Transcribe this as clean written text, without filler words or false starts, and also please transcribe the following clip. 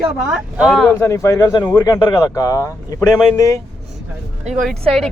Fire girls అని, fire girls అని ఊరికి అంటారు కదక్క, ఇప్పుడేమైంది? ఇగో ఇటు సైడ్.